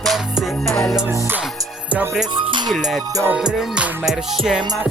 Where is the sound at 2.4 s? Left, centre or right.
Right.